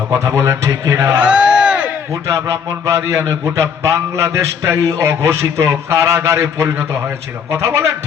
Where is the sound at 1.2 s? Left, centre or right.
Centre.